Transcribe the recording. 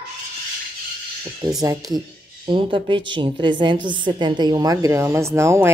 Vou pesar aqui um tapetinho, 371 gramas, não é